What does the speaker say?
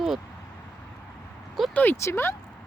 꽃도 있지만.